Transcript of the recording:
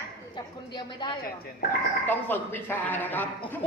จับคนเดียวไม่ได้เหรอ ต้องฝึกวิชานะครับ